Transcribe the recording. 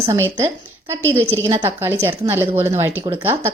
സമയത്ത് കട്ട് ചെയ്ത് വെച്ചിരിക്കുന്ന തക്കാളി ചേർത്ത് നല്ലതുപോലെ ഒന്ന് വഴറ്റി കൊടുക്കുക.